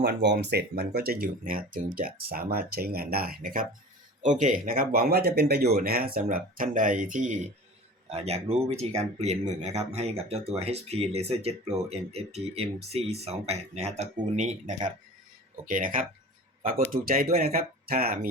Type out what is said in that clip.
มัน warm เสร็จมันก็จะหยุดนะฮะถึงจะสามารถใช้งานได้นะครับ โอเคนะครับ หวังว่าจะเป็นประโยชน์นะฮะสำหรับท่านใดที่ อยากรู้วิธีการเปลี่ยนหมึกนะครับ ให้กับเจ้าตัว HP LaserJet Pro MFP MC28 นะฮะตระกูลนี้นะครับ โอเคนะครับฝากกดถูกใจด้วยนะครับ ถ้ามี